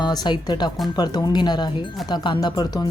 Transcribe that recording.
साहित्य टाकून परतवून घेणार आहे. आता कांदा परतवून.